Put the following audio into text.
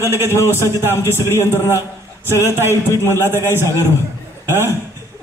लगेच व्यवस्था तिथं आमची सगळी यंत्रणा, सगळं ताईपीठ म्हणलं आता काय सागर हा.